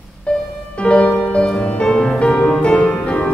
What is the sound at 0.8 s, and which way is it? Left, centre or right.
Music, left.